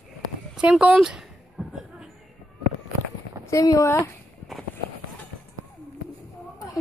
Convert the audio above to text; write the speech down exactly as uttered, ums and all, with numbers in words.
Tim komt. Tim, jongen.